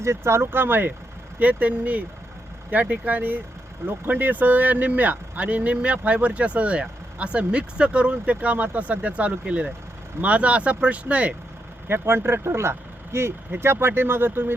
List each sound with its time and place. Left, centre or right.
0.0 s speech: right; by 11.3 s centre
11.9 s speech: right